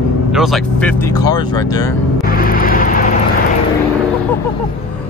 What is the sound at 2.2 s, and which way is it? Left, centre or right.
Vehicle, left.